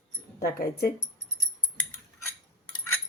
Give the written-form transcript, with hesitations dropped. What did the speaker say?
टाकायचे.